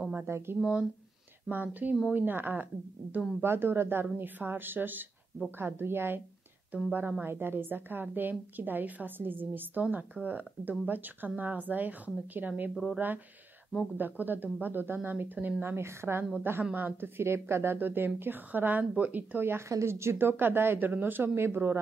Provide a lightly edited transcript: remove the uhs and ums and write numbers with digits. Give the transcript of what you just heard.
Омадагимон мантуи мо ина думба дора, даруни фаршаш бо кадуяй. Думбара майда реза кардем, ки дар ин фасли зимистон ака думба чӣ қадр нағзай, хунукиро мебурора. Мо кӯдакода думба дода наметонем, намехӯранд. Мо да манту фиреб карда додем, ки хӯранд, бо ито як хелеш ҷудо карда дуруношо мебуроранд.